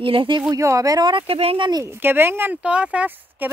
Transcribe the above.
Y les digo yo, a ver ahora que vengan y que vengan todas esas, que